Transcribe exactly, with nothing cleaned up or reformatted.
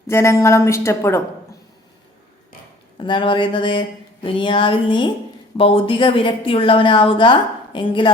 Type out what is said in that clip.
ജനങ്ങളും ഇഷ്ടപ്പെടും. എന്താണ് പറയുന്നത്? ദുനിയാവിൽ നീ ഭൗതിക വിരക്തിയുള്ളവനാവുക, എങ്കിൽ.